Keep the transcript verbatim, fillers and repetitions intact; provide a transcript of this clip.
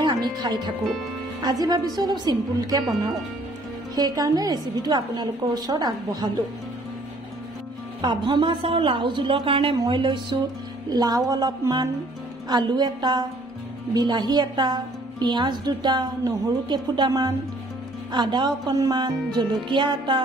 আমি খাই থাকোঁ। আজি ভাবিছোঁ অলপ চিম্পুলকৈ বনাওঁ, সেইকাৰণে ৰেচিপিটো আপোনালোকৰ ওচৰত আগবঢ়ালোঁ। পাভ মাছ আৰু লাও জোলৰ কাৰণে মই লৈছোঁ লাও অলপমান, আলু এটা, বিলাহী এটা, পিঁয়াজ দুটা, নহৰু কেইফুটামান, আদা অকণমান, জলকীয়া এটা।